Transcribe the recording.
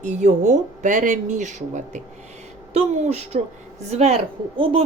І його перемішувати. Тому що зверху обов'язково.